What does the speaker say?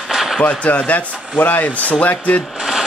But that's what I have selected.